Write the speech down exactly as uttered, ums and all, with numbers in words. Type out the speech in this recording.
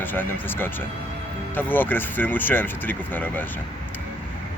Że na nią przeskoczę. To był okres, w którym uczyłem się trików na rowerze.